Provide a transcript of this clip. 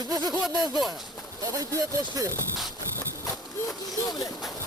Пешеходная зона. Обойди от машин. Что, блядь?